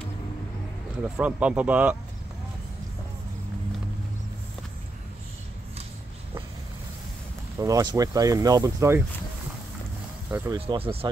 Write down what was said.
The front bumper bar. A nice wet day in Melbourne today. Hopefully it's nice and sunny.